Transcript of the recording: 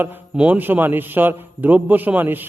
মন সমান ঈশ্বর, দ্রব্য সমান ঈশ্বর।